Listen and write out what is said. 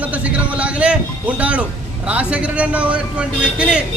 ఉన్నత శిఖరం లాగానే ఉంటాడు. రాజశేఖర రెడ్డి అన్నటువంటి వ్యక్తిని.